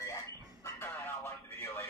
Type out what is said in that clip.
Reaction. And I'll watch the video later.